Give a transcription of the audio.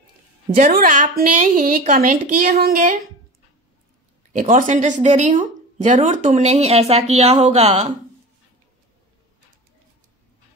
जरूर आपने ही कमेंट किए होंगे। एक और सेंटेंस दे रही हूँ, जरूर तुमने ही ऐसा किया होगा।